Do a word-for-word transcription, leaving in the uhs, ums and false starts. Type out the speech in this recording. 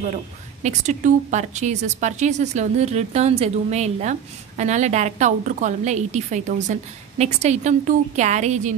வரும் next two purchases பர்ச்சேசஸில் வந்து returns எதுவுமே இல்லை அதனால் டேரெக்டாக அவுட்ரு காலமில் eighty five thousand next item to carriage.